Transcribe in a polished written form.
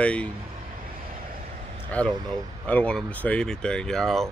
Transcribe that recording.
I don't know. I don't want them to say anything, y'all.